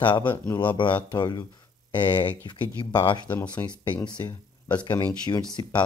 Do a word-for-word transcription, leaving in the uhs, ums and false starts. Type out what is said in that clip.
Estava no laboratório é, que fica debaixo da mansão Spencer, basicamente onde se passa.